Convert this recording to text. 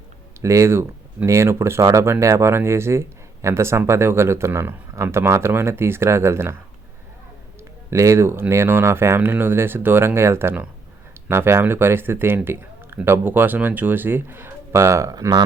లేదు, నేను ఇప్పుడు సోడా బండి వ్యాపారం చేసి ఎంత సంపాదించగలుగుతున్నాను, అంత మాత్రమే తీసుకురాగలుగుతున్నా. లేదు, నేను నా ఫ్యామిలీని వదిలేసి దూరంగా వెళ్తాను, నా ఫ్యామిలీ పరిస్థితి ఏంటి? డబ్బు కోసమని చూసి. నా.